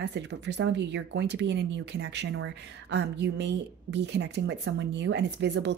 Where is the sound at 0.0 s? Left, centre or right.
Right.